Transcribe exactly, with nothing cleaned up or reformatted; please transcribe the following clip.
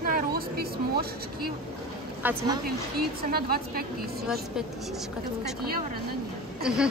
Роспись, мошечки, А цена? Мотыльки, цена двадцать пять тысяч. двадцать пять тысяч шкатулочка. Евро, но нет.